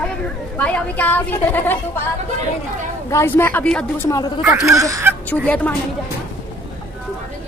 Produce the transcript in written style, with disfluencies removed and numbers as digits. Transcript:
भाई अभी क्या अभी गाइस मैं अभी अद्दू को संभाल रहा था तो चाची ने मुझे छू दिया तो मारना नहीं जाएगा।